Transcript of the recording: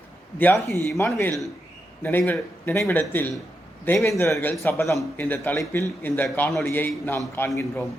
தியாகி இமானுவேல் நினைவிடத்தில் தேவேந்திரர்கள் சபதம் என்ற தலைப்பில் இந்த காணொளியை நாம் காண்கின்றோம்.